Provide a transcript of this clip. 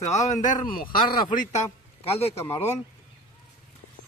Se va a vender mojarra frita, caldo de camarón.